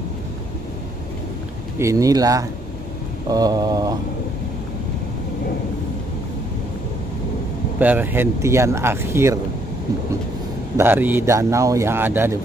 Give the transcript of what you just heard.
Inilah perhentian akhir dari danau yang ada di